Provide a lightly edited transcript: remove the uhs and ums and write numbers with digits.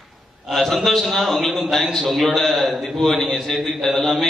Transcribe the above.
சந்தோஷம்னா உங்களுக்கும் thanks. உங்களோட திப்புவை நீங்க சேர்த்துக்கிட்டது எல்லாமே.